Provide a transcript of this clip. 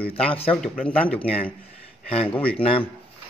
60 đến 80 ngàn, hàng của Việt Nam.